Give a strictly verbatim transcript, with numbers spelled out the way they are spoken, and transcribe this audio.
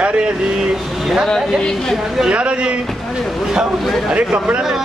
अरे जी, यारा जी, अरे कपड़ा।